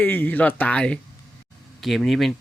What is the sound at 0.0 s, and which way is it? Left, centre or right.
Speech, left.